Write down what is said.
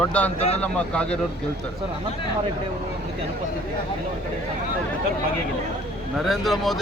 ದೊಡ್ಡ ಹಂತದಲ್ಲಿ ನಮ್ಮ ಕಾಗೇರಿಯವ್ರು ಗೆಲ್ತಾರೆ. ಸರ್, ಅನಂತಕುಮಾರ್ ಹೆಗಡೆ ಅವರು ಒಂದು ರೀತಿ ಅನುಪಸ್ಥಿತಿ, ಕೆಲವೊಂದು ಕಡೆ ಸಾಕಷ್ಟು ಪ್ರಚಾರ ಭಾಗಿಯಾಗಿಲ್ಲ. ನರೇಂದ್ರ ಮೋದಿ.